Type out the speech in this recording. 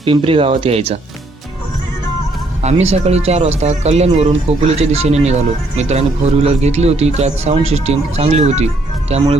पिंपरी गावात यायचा. आम्ही सकाळी 4 वाजता कल्याणवरून खोपोलीच्या दिशेने निघालो. मित्राने फोर व्हीलर घेतली होती, त्यात साऊंड सिस्टीम चांगली होती, त्यामुळे.